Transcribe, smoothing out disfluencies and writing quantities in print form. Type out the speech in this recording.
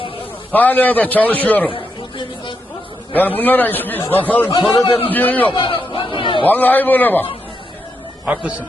Hala da çalışıyorum. Yani bunlara hiçbir bakalım şöyle derim diye yok. Vallahi böyle bak. Haklısın.